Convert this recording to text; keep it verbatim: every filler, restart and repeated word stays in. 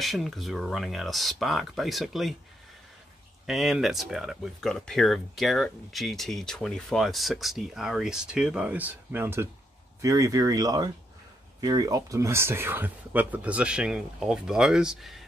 Because we were running out of spark basically. And that's about it. We've got a pair of Garrett G T twenty-five sixty R S turbos mounted very, very low. Very optimistic with, with the positioning of those.